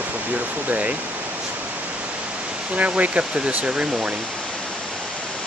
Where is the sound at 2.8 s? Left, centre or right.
Right.